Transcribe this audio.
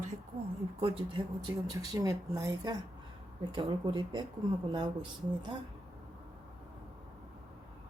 했고 입꼬지도 하고 지금 작심했던 아이가 이렇게 얼굴이 빼꼼하고 나오고 있습니다.